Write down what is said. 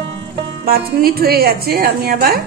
5 minute হয়ে গেছে, আমি আবার